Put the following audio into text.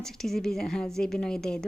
60 GBನೋ ಇದೆ ಇದು.